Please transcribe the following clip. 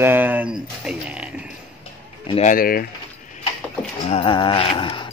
Ayan. And the other.